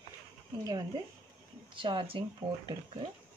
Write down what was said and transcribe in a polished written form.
இங்கே வந்து charging port இருக்குது.